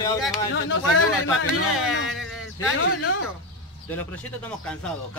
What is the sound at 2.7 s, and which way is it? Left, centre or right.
Speech, left.